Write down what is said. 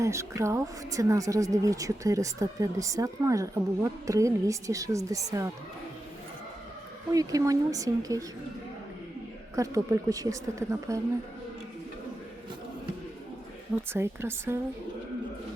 Теж Крауф, ціна зараз 2450 майже, а була 3260. Ой, який манюсінький. Картопельку чистити, напевне. Оцей красивий.